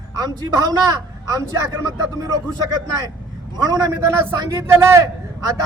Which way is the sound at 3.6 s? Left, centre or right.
Right.